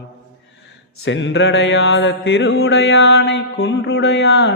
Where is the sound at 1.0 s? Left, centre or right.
Left.